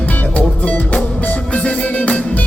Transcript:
Ordu olmuşum üzerim.